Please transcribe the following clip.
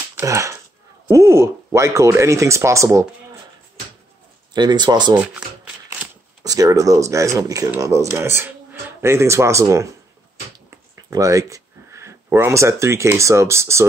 Ooh, white code. Anything's possible. Anything's possible. Let's get rid of those guys. Nobody cares about those guys. Anything's possible. Like, we're almost at 3K subs, so.